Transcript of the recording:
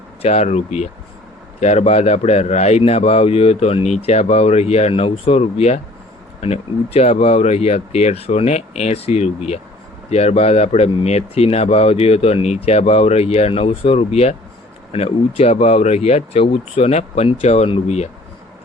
4 રૂપિયા. ત્યારબાદ આપણે રાઈના ભાવ જોઈએ તો નીચા ભાવ રહ્યા 900 રૂપિયા અને ઊંચા ભાવ રહ્યા 1380 રૂપિયા. ત્યારબાદ આપણે મેથીના ભાવ જોઈએ તો નીચા ભાવ રહ્યા 900 રૂપિયા અને ઊંચા ભાવ રહ્યા 1455 રૂપિયા.